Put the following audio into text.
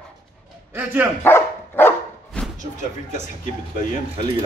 اهجم. شوف شايفين الكسحة كيف بتبين؟ خليه.